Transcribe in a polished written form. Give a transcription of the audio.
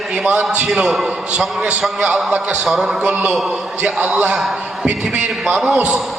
ইমান ছিল, সঙ্গে সঙ্গে আল্লাহকে স্মরণ করলো যে আল্লাহ, পৃথিবীর মানুষ।